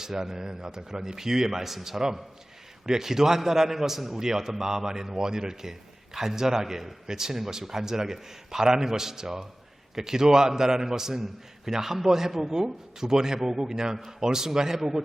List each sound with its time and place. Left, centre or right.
0.0 s a man's voice: centre